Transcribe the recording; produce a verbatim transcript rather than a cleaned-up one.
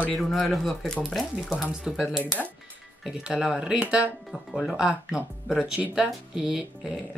Abrir uno de los dos que compré, because I'm stupid like that. Aquí está la barrita, los colores, ah, no, brochita y eh,